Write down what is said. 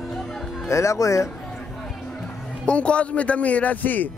El a kohe. Un kos mi ta mira si.